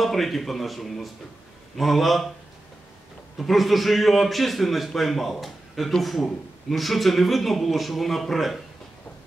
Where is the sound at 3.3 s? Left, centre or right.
Centre.